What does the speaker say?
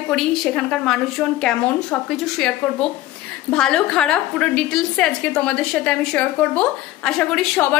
করি, সেখানকার মানুষজন কেমন, সব কিছু শেয়ার করব, ভালো খারাপ পুরো ডিটেলসে আজকে তোমাদের সাথে আমি শেয়ার করব। আশা করি সবার।